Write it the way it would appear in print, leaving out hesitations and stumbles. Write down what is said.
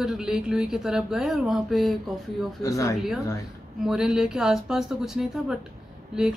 Lake Louis की तरफ गए और वहाँ पे कॉफ़ी वॉफी सब लिया। मोरेन लेक के आसपास तो कुछ नहीं था, बट लेक।